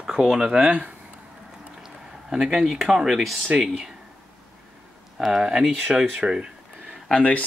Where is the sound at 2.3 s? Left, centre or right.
Centre.